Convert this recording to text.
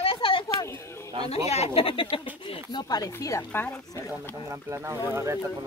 Cabeza de Juan. No, parecida, parecida. Un gran planado de.